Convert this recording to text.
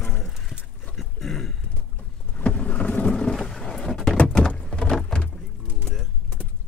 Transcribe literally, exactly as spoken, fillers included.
The glue there.